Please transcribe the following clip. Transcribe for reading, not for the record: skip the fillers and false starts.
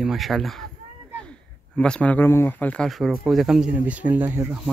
ماشاءالله. بس ملګرو، موږ خپل کار شروع کوو د کوم ځای نه. بسم الله الرحمن.